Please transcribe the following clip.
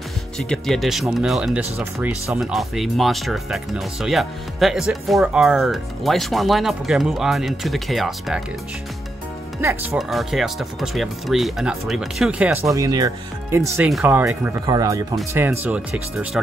to get the additional mill, and this is a free summon off a monster effect mill. So yeah, that is it for our Lightsworn lineup. We're going to move on into the Chaos package. Next, for our Chaos stuff, of course, we have three, not three, but two Chaos Levianeer. Insane card. It can rip a card out of your opponent's hand, so it takes their starting